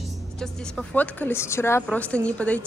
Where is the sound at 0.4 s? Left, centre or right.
Centre.